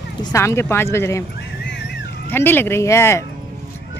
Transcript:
शाम के 5 बज रहे हैं, ठंडी लग रही है।